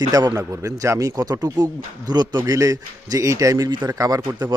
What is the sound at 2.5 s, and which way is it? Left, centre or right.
Speech, right.